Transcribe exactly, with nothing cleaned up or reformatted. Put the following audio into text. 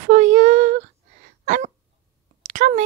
For you. I'm coming.